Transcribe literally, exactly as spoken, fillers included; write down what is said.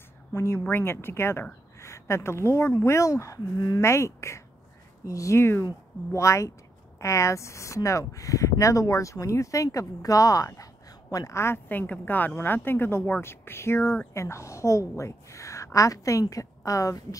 When you bring it together, that the Lord will make you white as snow. In other words, when you think of God, when I think of God, when I think of the words pure and holy, I think of